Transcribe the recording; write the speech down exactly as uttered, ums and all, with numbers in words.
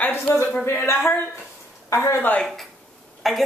I just wasn't prepared. I heard, I heard like, I guess.